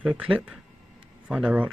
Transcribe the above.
Go clip, find our arc.